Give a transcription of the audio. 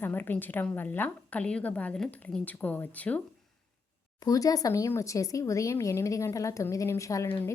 సమర్పించడం వల్ల కలియుగ బాధను తొలగించుకోవచ్చు. పూజా సమయం వచ్చేసి ఉదయం 8:09 నుండి.